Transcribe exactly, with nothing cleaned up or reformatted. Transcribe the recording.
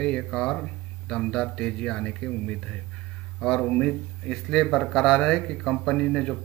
एक और दमदार तेजी आने की उम्मीद है। और उम्मीद इसलिए बरकरार है कि कंपनी ने जो।